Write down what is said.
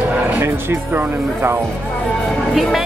And she's thrown in the towel. He